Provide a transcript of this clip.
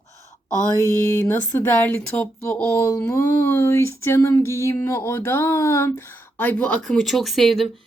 Ay nasıl derli toplu olmuş canım giyinme odam. Ay bu akımı çok sevdim.